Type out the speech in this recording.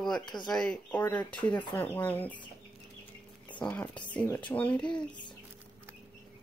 Look, because I ordered two different ones. So I'll have to see which one it is.